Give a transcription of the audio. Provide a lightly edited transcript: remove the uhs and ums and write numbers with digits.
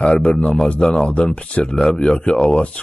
Har bir namozdan oldin pichirlab yoki ovoz.